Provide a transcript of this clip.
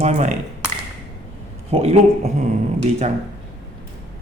ทอยใหม่ หกอีกลูกอื้อหือดีจัง